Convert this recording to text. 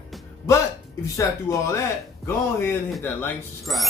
But if you sat through all that, go ahead and hit that like and subscribe.